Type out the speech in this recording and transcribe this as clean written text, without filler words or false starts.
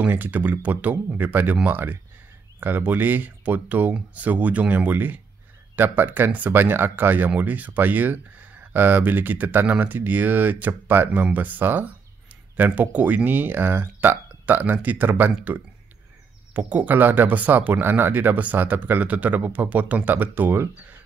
Yang kita boleh potong daripada mak dia. Kalau boleh potong sehujung yang boleh, dapatkan sebanyak akar yang boleh supaya bila kita tanam nanti dia cepat membesar dan pokok ini tak nanti terbantut. Pokok kalau dah besar pun, anak dia dah besar, tapi kalau tuan-tuan dan puan potong tak betul,